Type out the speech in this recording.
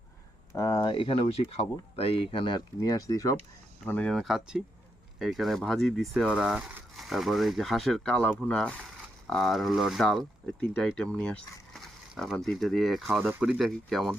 এখানে বসে খাবো, তাই এখানে আর কি নিয়ে আসছি সব। এখন এখানে খাচ্ছি। এখানে ভাজি দিছে ওরা, তারপরে এই যে হাঁসের কালা ভুনা আর হলো ডাল, এই তিনটা আইটেম নিয়ে আসছি। এখন তিনটা দিয়ে খাওয়া দাওয়া করি, দেখি কেমন।